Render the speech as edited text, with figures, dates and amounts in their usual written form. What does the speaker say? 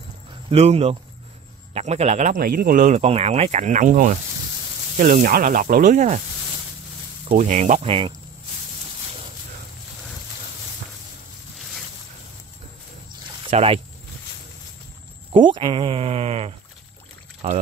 Lương được. Đặt mấy cái là cái lóc này dính con lương là con nào con nấy cạnh nông không à. Cái lương nhỏ là lọt lỗ lưới hết à. Khui hàng bóc hàng. Sao đây? Cuốc à. Trời.